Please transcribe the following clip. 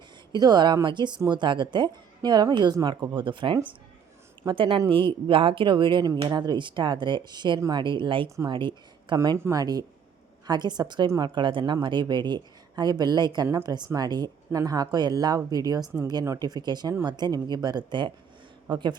ಇದು ಆರಾಮಾಗಿ ಸ್ಮೂತ್ ಆಗುತ್ತೆ. ನೀವು ಆರಾಮಾಗಿ ಯೂಸ್ ಮಾಡ್ಕೋಬೋದು ಫ್ರೆಂಡ್ಸ್. ಮತ್ತು ನಾನು ಈ ಹಾಕಿರೋ ವೀಡಿಯೋ ನಿಮ್ಗೆ ಏನಾದರೂ ಇಷ್ಟ ಆದರೆ ಶೇರ್ ಮಾಡಿ, ಲೈಕ್ ಮಾಡಿ, ಕಮೆಂಟ್ ಮಾಡಿ, ಹಾಗೆ ಸಬ್ಸ್ಕ್ರೈಬ್ ಮಾಡ್ಕೊಳ್ಳೋದನ್ನು ಮರಿಬೇಡಿ. ಹಾಗೆ ಬೆಲ್ಲೈಕನ್ನ ಪ್ರೆಸ್ ಮಾಡಿ. ನಾನು ಹಾಕೋ ಎಲ್ಲ ವೀಡಿಯೋಸ್ ನಿಮಗೆ ನೋಟಿಫಿಕೇಷನ್ ಮೊದಲೇ ನಿಮಗೆ ಬರುತ್ತೆ. ಓಕೆ.